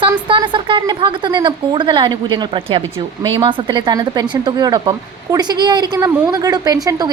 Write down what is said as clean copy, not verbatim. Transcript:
സംസ്ഥാന സർക്കാരിന്റെ ഭാഗത്തു നിന്നും കൂടുതൽ ആനുകൂല്യങ്ങൾ പ്രഖ്യാപിച്ചു. മെയ് മാസത്തിലെ തനത് പെൻഷൻ തുകയോടൊപ്പം കുടിശ്ശികയായിരിക്കുന്ന 3 ഗഡു പെൻഷൻ തുക.